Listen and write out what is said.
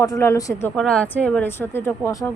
পটল আলু সেদ্ধ করা আছে, এবার এর সাথে এটা কষাবো।